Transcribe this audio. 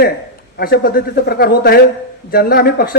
अशा पद्धतीचा प्रकार होत आहे. ज्यांना आम्ही पक्ष.